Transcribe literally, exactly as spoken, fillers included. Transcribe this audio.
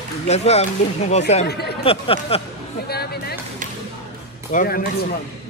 That's why I'm looking for Sam. You gonna be next? Yeah, next month.